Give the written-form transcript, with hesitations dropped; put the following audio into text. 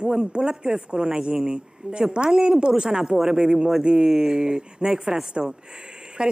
Που είναι πολλά πιο εύκολο να γίνει. Και πάλι δεν μπορούσα να πω, ρε παιδί μου, ότι να εκφραστώ.